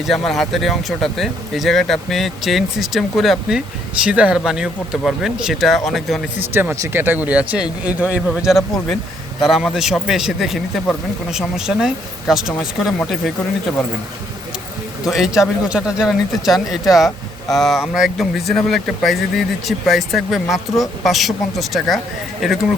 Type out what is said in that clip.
এই যে আমার হাতের এই অংশটাতে, এই জায়গাটা আপনি চেইন সিস্টেম করে আপনি সীতাহার বানিয়েও পড়তে পারবেন। সেটা অনেক ধরনের সিস্টেম আছে, ক্যাটাগরি আছে। এইভাবে যারা পড়বেন তারা আমাদের শপে এসে দেখে নিতে পারবেন, কোনো সমস্যা নেই। কাস্টমাইজ করে মডিফাই করে নিতে পারবেন। তো এই চাবির গোছাটা যারা নিতে চান, এটা আমরা একদম রিজনেবল একটা প্রাইসে দিয়ে দিচ্ছি। প্রাইস থাকবে মাত্র 550 টাকা। এরকম।